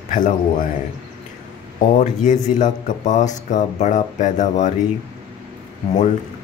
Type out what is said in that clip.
फैला हुआ है और ये ज़िला कपास का बड़ा पैदावारी मुल्क।